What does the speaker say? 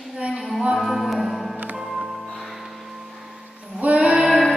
Then you walk away. The world.